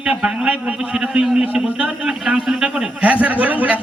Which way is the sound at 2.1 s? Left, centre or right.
Centre.